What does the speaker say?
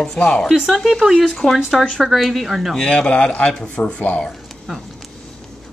Flour. Do some people use cornstarch for gravy or no? Yeah, but I prefer flour. Oh.